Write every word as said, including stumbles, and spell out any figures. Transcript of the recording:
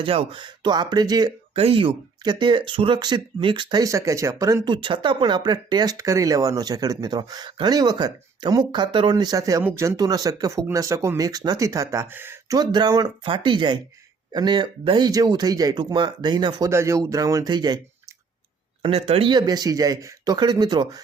જાઓ તો આપણે જે કહ્યું કે તે સુરક્ષિત મિક્સ થઈ શકે છે, પરંતુ છતાં પણ આપણે ટેસ્ટ કરી લેવાનો છે ખેડૂત મિત્રો. ઘણી વખત અમુક ખાતરોની સાથે અમુક જંતુનાશક કે ફૂગનાશકો મિક્સ નથી થતા. જો દ્રાવણ ફાટી જાય અને દહીં જેવું થઈ જાય, ટૂંકમાં દહીંના ફોદા જેવું દ્રાવણ થઈ જાય અને તળિયે બેસી જાય, તો ખેડૂત મિત્રો.